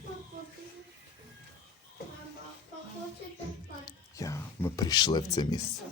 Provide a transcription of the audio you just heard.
Ми прийшли в це місце.